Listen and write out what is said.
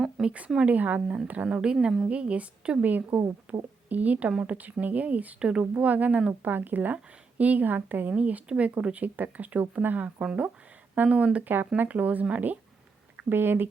Mix ಮಾಡಿ ಆದ ನಂತರ ನೋಡಿ, ನಮಗೆ ಎಷ್ಟು ಬೇಕು ಉಪ್ಪು ಈ ಟೊಮೊಟೊ ಚಟ್ನಿಗೆ. ಇಷ್ಟು ರುಬ್ಬುವಾಗ ನಾನು ಉಪ್ಪು ಹಾಕಿಲ್ಲ, ಈಗ ಹಾಕ್ತಾಯಿದ್ದೀನಿ. ಎಷ್ಟು ಬೇಕು ರುಚಿಗೆ ತಕ್ಕಷ್ಟು ಉಪ್ಪನ್ನ ಹಾಕ್ಕೊಂಡು ನಾನು ಒಂದು ಕ್ಯಾಪ್ನ ಕ್ಲೋಸ್ ಮಾಡಿ ಬೇಯೋದಕ್ಕೆ.